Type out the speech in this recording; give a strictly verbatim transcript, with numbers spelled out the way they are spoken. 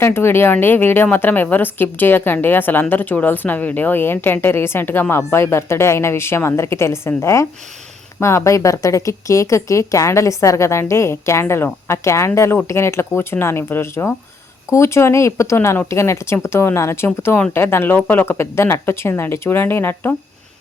Video అండి. Video మాత్రం ఎవరు స్కిప్ చేయకండి, అసలు అందరూ చూడాల్సిన వీడియో. ఏంటంటే రీసెంట్గా మా అబ్బాయి బర్త్డే అయిన విషయం అందరికీ తెలిసిందే. మా అబ్బాయి బర్త్డేకి కేక్కి క్యాండల్ ఇస్తారు కదండి, క్యాండల్. ఆ క్యాండల్ ఉట్టిగానే ఇట్లా కూర్చున్నాను ఈరోజు. కూర్చొని ఇప్పుతున్నాను, ఉట్టిగానే ఇట్లా చింపుతూ ఉన్నాను. చింపుతూ ఉంటే దాని లోపల ఒక పెద్ద నట్టు వచ్చిందండి. చూడండి ఈ నట్టు.